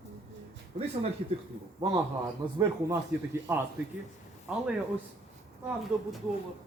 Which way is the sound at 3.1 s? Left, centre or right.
Centre.